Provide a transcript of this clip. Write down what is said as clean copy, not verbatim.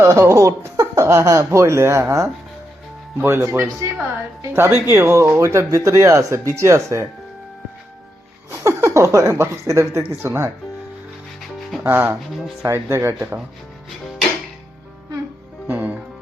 ও হ্যাঁ, বইলে, হ্যাঁ, বইলে। বইলে। İçinde bir şey var. Tabii ki ওইটার ভিতরে আছে, বিচে আছে। ভাবছি এটার ভিতরে কিছু নাই। হ্যাঁ, সাইড দিয়ে কাটতে খাও। হুম।